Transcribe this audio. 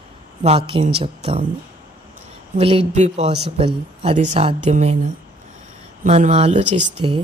వాక్యం చెప్తా ఉంది. Will it be possible? అది సాధ్యమేనా? మనం ఆలోచిస్తే.